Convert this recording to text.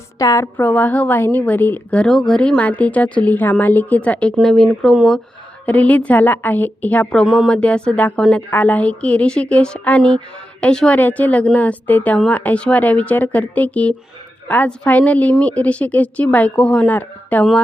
Star प्रवाह वाहिनीवरील घरोघरी मातीच्या चुली ह्या मालिकेचा एक नवीन प्रोमो रिलीज झाला आहे. ह्या प्रोमोमध्ये असं दाखवण्यात आलं आहे की ऋषिकेश आणि ऐश्वर्याचे लग्न असते, तेव्हा ऐश्वर्या विचार करते की आज फायनली मी ऋषिकेशची बायको होणार. तेव्हा.